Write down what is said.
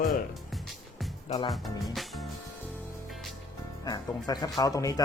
ด้านล่างตรงนี้ ตรงไซส์คัทเอาท์ตรงนี้จะ